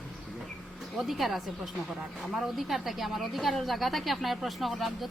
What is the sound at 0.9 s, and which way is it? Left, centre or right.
Speech, centre.